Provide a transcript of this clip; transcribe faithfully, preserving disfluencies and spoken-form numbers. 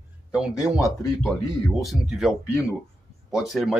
Então dê um atrito ali, ou se não tiver o pino, pode ser mais.